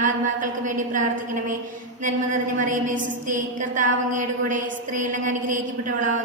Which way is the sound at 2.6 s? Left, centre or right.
Right.